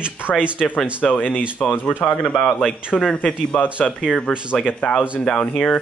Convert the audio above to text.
Price difference though in these phones. We're talking about like 250 bucks up here versus like 1,000 down here.